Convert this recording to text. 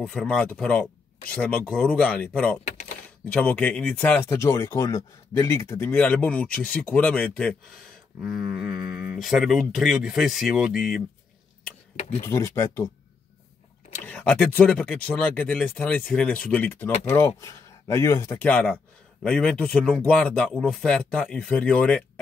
Confermato, però ci sarebbe ancora Rugani, però diciamo che iniziare la stagione con De Ligt, Demiral e Bonucci sicuramente sarebbe un trio difensivo di tutto rispetto. Attenzione perché ci sono anche delle strane sirene su De Ligt, no? Però la Juve è stata chiara, la Juventus non guarda un'offerta inferiore.